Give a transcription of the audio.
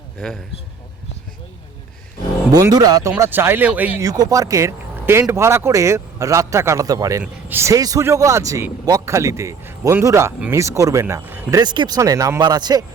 হ্যাঁ। বন্ধুরা, তোমরা চাইলেও এই ইকো পার্কের টেন্ট ভাড়া করে রাতটা কাটাতে পারেন, সেই সুযোগও আছে বকখালিতে। বন্ধুরা মিস করবেন না, ডেসক্রিপশনে নাম্বার আছে।